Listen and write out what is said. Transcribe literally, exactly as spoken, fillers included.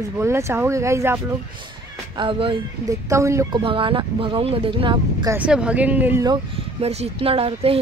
बोलना चाहोगे गाइस आप लोग? अब देखता हूँ इन लोग को भगाना भगाऊंगा, देखना आप कैसे भागेंगे इन लोग, मेरे से इतना डरते हैं।